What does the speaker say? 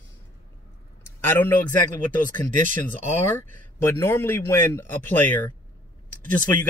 I don't know exactly what those conditions are, but normally when a player, just for you